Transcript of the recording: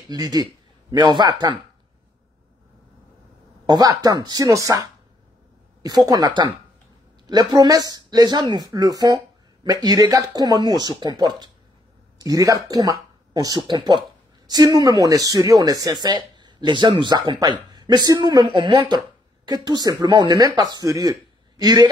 L'idée. Mais on va attendre. On va attendre. Sinon ça, il faut qu'on attende. Les promesses, les gens nous le font, mais ils regardent comment nous on se comporte. Ils regardent comment on se comporte. Si nous-mêmes on est sérieux, on est sincère, les gens nous accompagnent. Mais si nous-mêmes on montre que tout simplement on n'est même pas sérieux, ils regardent.